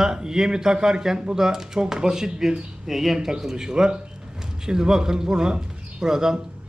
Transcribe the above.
Yemi takarken bu da çok basit bir yem takılışı var. Şimdi bakın bunu buradan.